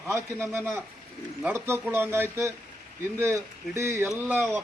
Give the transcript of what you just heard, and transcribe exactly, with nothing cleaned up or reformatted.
ಹಾಕಿ ನಮ್ಮನ್ನ ನಡ್ತಕೊಳ್ಳೋ ಹಂಗಾಯ್ತು. ಇಂದು ಇಡೀ ಎಲ್ಲ.